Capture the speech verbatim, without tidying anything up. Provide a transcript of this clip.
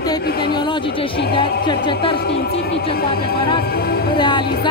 Epidemiologice și de cercetări științifice cu adevărat realizate.